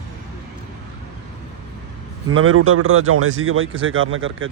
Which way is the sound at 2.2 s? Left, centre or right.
Right.